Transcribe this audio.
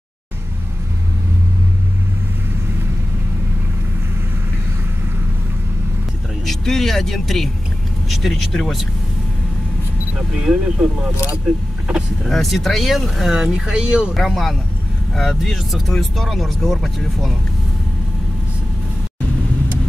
413 448. На приеме Шурма 20. Ситроен, Михаил, Роман. Движется в твою сторону, разговор по телефону.